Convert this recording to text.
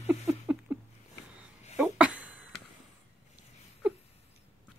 Oh.